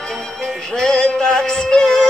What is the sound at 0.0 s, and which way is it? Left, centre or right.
Music, centre.